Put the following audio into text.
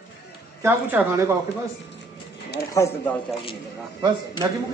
क्या कुछ है खाने को आपके पास? मेरे पास तो दाल चावल मिलेगा। बस मैगी।